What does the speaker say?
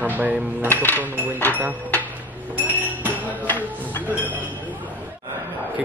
Sampai mengantuk tuh nungguin kita. Oke.